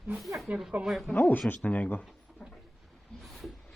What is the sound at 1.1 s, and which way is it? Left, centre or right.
Speech, left.